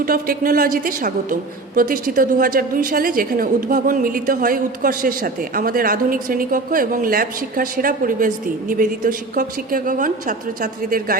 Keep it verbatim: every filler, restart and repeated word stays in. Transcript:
Of টেকনোলজিতে স্বাগতম। প্রতিষ্ঠিত দু হাজার দুই সালে, যেখানে উদ্ভাবন মিলিত হয় উৎকর্ষের সাথে। আমাদের আধুনিক শ্রেণীকক্ষ এবং ল্যাব শিক্ষার সেরা পরিবেশ দিই। নিবেদিত শিক্ষক শিক্ষিকাগণ ছাত্রছাত্রীদের।